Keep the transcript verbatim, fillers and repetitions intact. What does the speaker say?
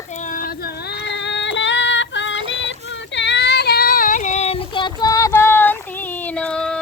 त्या झाडाला फांदी फुटाल्या नेमक्याच दोन तीन.